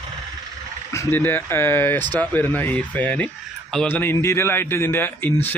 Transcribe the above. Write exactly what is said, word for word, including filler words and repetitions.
ഇതിന്റെ എക്സ്ട്രാ വരുന്ന ഈ ഫാന്, അതുപോലെ തന്നെ ഇൻറ്റീരിയലായിട്ട് ഇതിന്റെ ഇൻസൈഡ്.